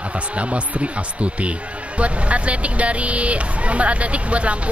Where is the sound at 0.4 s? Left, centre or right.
Right.